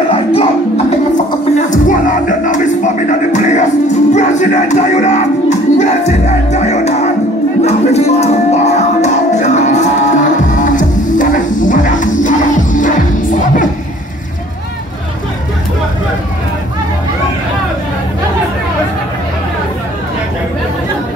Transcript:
Like God. And them a fuck up in One of them now is mommy in the place. President, are you that? President, are you that? Now it's mom.